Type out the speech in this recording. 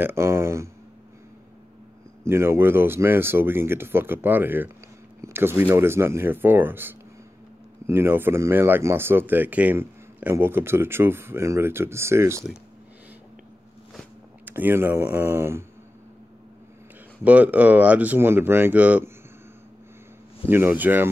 You know, we're those men so we can get the fuck up out of here. Because we know there's nothing here for us. You know, for the men like myself that came and woke up to the truth and really took it seriously. You know, but I just wanted to bring up, you know, Jeremiah.